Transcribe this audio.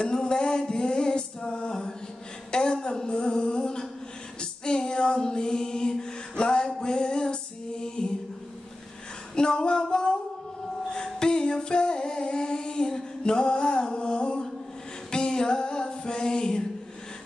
And the land is dark and the moon is the only light we'll see. No, I won't be afraid. No, I won't be afraid.